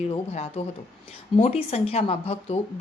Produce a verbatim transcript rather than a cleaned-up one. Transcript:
મેળો ભરાતો હતો. મોટી સંખ્યામાં ભક્તો.